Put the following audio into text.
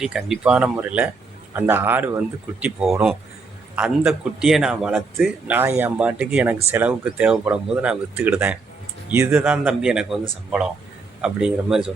கண்டிப்பான முறையில் அந்த ஆடு வந்து குட்டி போடும். அந்த குட்டியை நான் வளர்த்து நான் என் பாட்டுக்கு எனக்கு செலவுக்கு தேவைப்படும் போது நான் விற்றுக்கிடுதேன். இதுதான் தம்பி எனக்கு வந்து சம்பளம் அப்படிங்கிற மாதிரி.